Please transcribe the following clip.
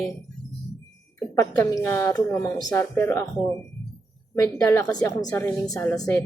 Upat kami nga room nga mangusar, pero ako may dala kasi akong sariling sala set.